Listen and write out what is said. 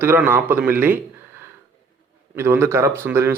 10 gram 40 milli. இது வந்து curb சுந்தரின்னு.